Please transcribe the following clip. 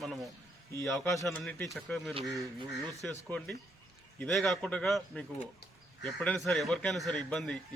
మనము ఈ అవకాశాలన్నింటినీ చక్కగా మీరు యూజ్ చేసుకోండి. ఇదే కాకుండా మీకు ఎప్పుడైనా సరే ఎవరికైనా సరే ఇబ్బంది.